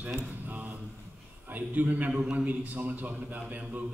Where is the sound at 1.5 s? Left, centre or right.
Right.